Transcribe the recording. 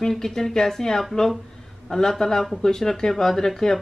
Kitchen. कैसे हैं आप लोग? अल्लाह ताला आपको खुश रखे, आबाद रखे।